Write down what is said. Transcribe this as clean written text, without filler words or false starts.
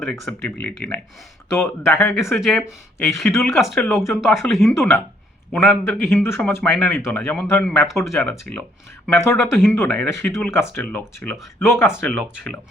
Acceptability নাই। তো দেখা গেছে যে এই শিডিউল কাস্টের লোকজন তো আসলে হিন্দু না, ওনাদেরকে হিন্দু সমাজ মাইনা নিত না। যেমন ধরেন ম্যাথর যারা ছিল, ম্যাথররা তো হিন্দু না, এরা শিডিউল কাস্টের লোক ছিল, লো কাস্টের লোক ছিল।